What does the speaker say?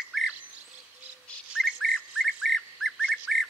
(no speech)